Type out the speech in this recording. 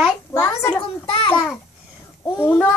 Vamos a contar. 1.